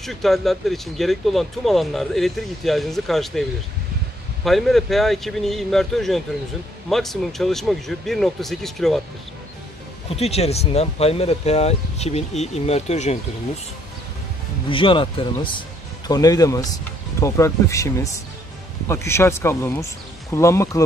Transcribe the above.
Küçük tadilatlar için gerekli olan tüm alanlarda elektrik ihtiyacınızı karşılayabilir. Palmera PA2000i invertör jeneratörümüzün maksimum çalışma gücü 1.8 kW'tır. Kutu içerisinden Palmera PA2000i invertör jeneratörümüz, buji anahtarımız, tornavidamız, topraklı fişimiz, akü şarj kablomuz, kullanma kılavuzu.